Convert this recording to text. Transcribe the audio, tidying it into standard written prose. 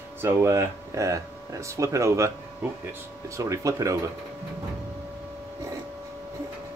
So yeah, let's flip it over. Oh, it's already flipping over.